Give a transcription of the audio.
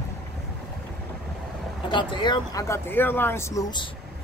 I got the airlines loose.